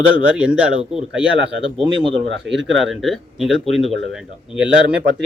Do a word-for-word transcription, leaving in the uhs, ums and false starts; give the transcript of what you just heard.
முதல்வர் எந்த அளவுக்கு ஒரு கையாலாகாத பொம்மை முதல்வராக இருக்கிறார் என்று நீங்கள் புரிந்து கொள்ள வேண்டும். நீங்கள் எல்லாருமே பத்திரிகை.